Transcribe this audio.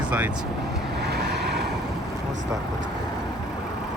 Зайці. Ось так от.